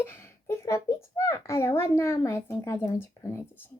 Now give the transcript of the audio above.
tych robić, no ale ładna, moja ocenka 9,5 na 10.